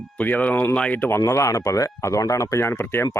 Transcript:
പുതിയതൊന്നായിട്ട് വന്നതാണിപ്പോൾ അത്. അതുകൊണ്ടാണ് ഇപ്പോൾ ഞാൻ പ്രത്യേകം.